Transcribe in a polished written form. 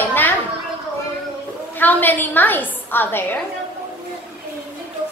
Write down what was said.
Nam. How many mice are there?